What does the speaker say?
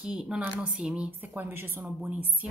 Non hanno semi, queste qua invece sono buonissime.